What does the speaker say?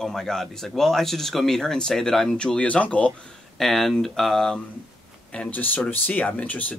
Oh my God. He's like, well, I should just go meet her and say that I'm Julia's uncle and just sort of see. I'm interested.